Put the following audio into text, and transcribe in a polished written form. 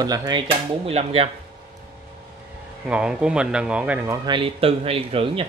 Mình là 245 g. Ngọn của mình là ngọn cây này ngọn 2 ly 4, 2 ly rưỡi nha.